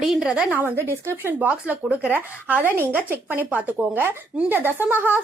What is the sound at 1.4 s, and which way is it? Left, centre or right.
Speech, right.